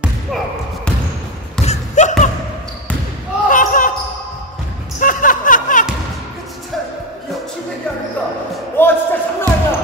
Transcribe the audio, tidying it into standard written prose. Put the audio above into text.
진짜 역출백이 아닐까. 와, 진짜 장난 아니야.